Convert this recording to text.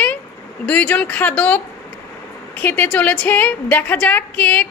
দুইজন খাদক খেতে চলেছে, দেখা যাক কে।